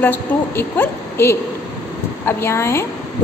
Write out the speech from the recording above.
+ 2 = 8। अब यहाँ है।